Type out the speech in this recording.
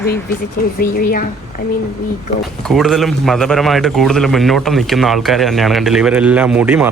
We visiting Ziria. I mean, we go. കൂടുതലും മതപരമായിട്ട് കൂടുതൽ മുന്നോട്ട് നിൽക്കുന്ന ആൾക്കാർ തന്നെയാണ്. കണ്ടില്ലേ, ഇവരെല്ലാം മുടി.